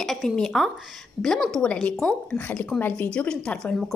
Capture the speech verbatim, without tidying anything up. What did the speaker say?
مية في المية. بلا ما نطول عليكم نخليكم مع الفيديو باش نتعرفوا على المكونات.